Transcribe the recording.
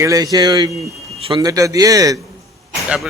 এসে ওই সন্ধ্যেটা দিয়ে তারপরে।